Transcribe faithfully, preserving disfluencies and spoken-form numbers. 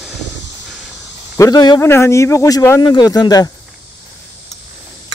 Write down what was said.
그래도 요번에 한 이백오십 왔는 것 같은데.